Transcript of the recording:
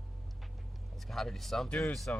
He's got to do something. Do something.